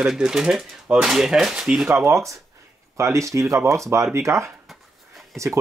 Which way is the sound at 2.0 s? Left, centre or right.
Right.